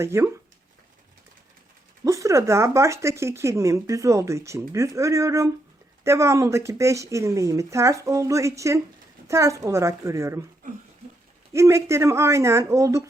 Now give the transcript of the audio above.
Bu sırada baştaki iki ilmeğim düz olduğu için düz örüyorum. Devamındaki 5 ilmeğimi ters olduğu için ters olarak örüyorum. İlmeklerim aynen oldukça.